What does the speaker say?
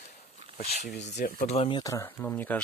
Почти везде по 2 метра, но мне кажется,